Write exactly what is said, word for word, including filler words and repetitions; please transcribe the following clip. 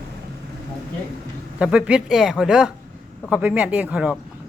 จะไปปิดแอร์ข่อยเด้อแล้วข่อยไปเมียนเองข่อยดอก